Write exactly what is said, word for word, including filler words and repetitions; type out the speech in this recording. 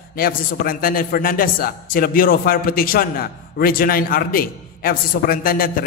ni F C Superintendent Fernandez sila Bureau of Fire Protection Region nine R D, F C Superintendent.